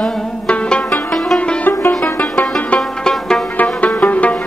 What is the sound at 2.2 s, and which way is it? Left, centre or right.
Music, centre.